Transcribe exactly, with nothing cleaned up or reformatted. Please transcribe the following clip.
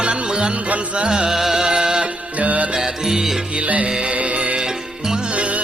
นั้นเหมือนคนเซอเจอแต่ที่ขี้เหร่ เหมื